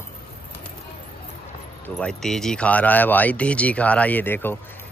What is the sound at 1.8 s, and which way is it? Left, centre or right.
Speech, centre.